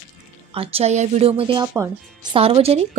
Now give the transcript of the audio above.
आजच्या या व्हिडिओमध्ये आपण सार्वजनिक.